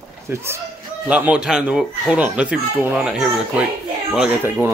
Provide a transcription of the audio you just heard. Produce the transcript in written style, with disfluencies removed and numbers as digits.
It's a lot more time to hold on. Let's see what's going on out here real quick while I got that going on.